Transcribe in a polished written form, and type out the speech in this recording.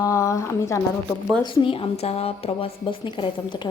आम्ही जाणार होतो बसनी. आमचा प्रवास बसने करायचा आमचं.